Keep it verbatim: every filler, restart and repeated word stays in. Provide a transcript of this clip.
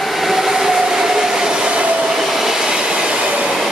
(no speech)